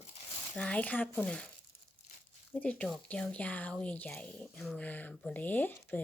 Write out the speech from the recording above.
หลายคักพุ่นน่ะ มีแต่ดอกยาวๆ ใหญ่ๆ งามๆ พุ่นเด้เพิ่น